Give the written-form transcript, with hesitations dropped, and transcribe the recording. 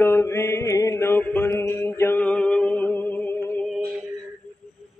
कभी न बन जाऊं।